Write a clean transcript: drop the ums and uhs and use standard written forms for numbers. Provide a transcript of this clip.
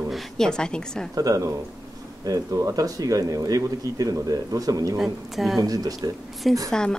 Yes, I think so. ただ、新しい概念を英語で聞いているので、どうしても日本人として Since